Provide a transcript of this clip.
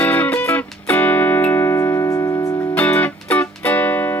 (no speech)